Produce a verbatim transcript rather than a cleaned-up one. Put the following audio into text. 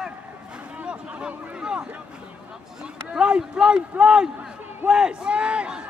Blind, blind, blind! Wes!